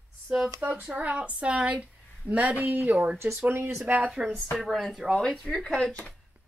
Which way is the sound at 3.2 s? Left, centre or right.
Right.